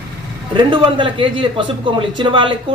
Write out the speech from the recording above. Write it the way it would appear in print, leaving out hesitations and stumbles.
200 కేజీల పసుపు కొమ్ములు ఇచ్చిన వాళ్ళకి.